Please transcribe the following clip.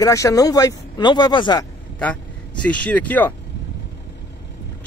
Graxa não vai vazar, tá? Vocês tiram aqui, ó.